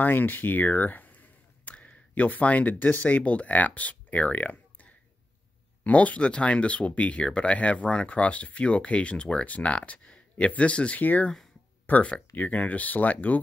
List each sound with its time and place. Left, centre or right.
0.0 s speech: left